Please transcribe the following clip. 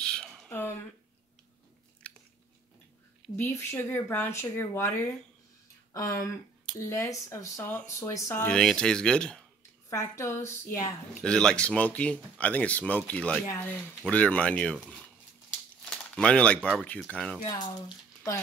Beef sugar, brown sugar, water, less of salt, soy sauce. You think it tastes good? Fructose, yeah. Is it like smoky? I think it's smoky. Like, yeah, it is. What does it remind you of? Remind me of like barbecue, kind of. Yeah, but.